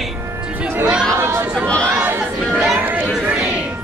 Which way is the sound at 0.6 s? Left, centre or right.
Right.